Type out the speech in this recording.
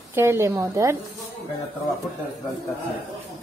كاين les modèles. كاين 3 portes دارت 24.